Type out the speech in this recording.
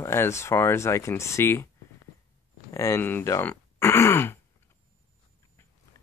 As far as I can see. And.